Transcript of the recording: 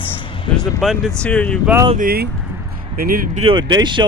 There's abundance here in Uvalde. They need to do a day shelter.